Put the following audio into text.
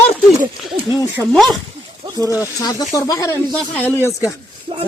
তুই মর, তোর চার্জার তোর বাহিরে আমি যা খাই লই আজকে।